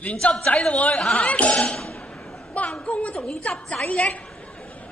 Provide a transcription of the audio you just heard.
連執仔都會。盲公啊，仲要執仔嘅。